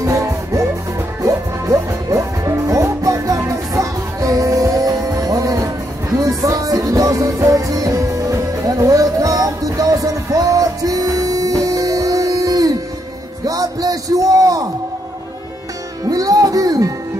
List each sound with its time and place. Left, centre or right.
0.0 s music: right
16.1 s music: right